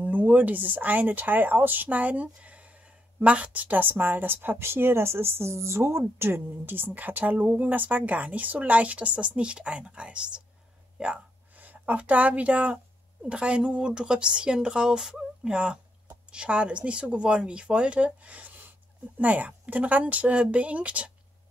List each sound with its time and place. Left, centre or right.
0.0 s speech: right